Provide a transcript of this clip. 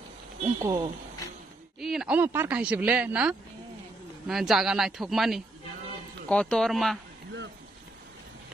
Ungko. Omo park hai se bole na? Na jaga naithokmani. Kotorma.